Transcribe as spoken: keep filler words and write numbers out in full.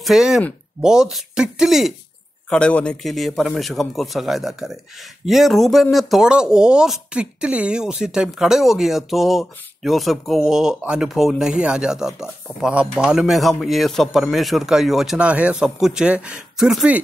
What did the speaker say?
Fame, बहुत strictly खड़े होने के लिए परमेश्वर हमको सहायता करे। ये रूबेन ने थोड़ा और स्ट्रिक्टली उसी टाइम खड़े हो गया तो जोसेफ को वो अनुभव नहीं आ जाता था। पापा मालूम है हम ये सब परमेश्वर का योजना है, सब कुछ है, फिर भी।